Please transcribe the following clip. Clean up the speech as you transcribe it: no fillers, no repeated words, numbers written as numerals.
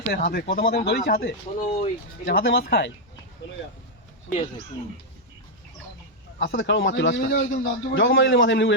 হাতে কত মাছ আমি ধরেছি হাতে, যে হাতে মাছ খায়। আস্তে আস্তে কারো মাছ চলে আসছে, যখন মারলে মাছ এমনি।